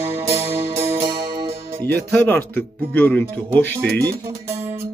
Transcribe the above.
Yeter artık, bu görüntü hoş değil.